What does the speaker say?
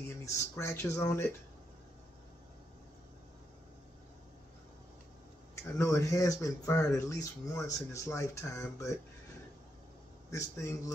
Any scratches on it. I know it has been fired at least once in its lifetime, but this thing